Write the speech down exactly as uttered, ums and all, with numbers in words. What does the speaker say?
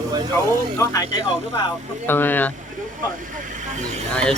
เขาเขาหายใจออกหรือเปล่า ทำไมอ่ะ นี่นะ